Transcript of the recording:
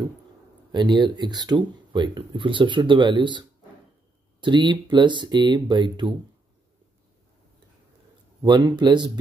And here x2, y2. If you substitute the values, 3 plus a by 2, 1 plus b.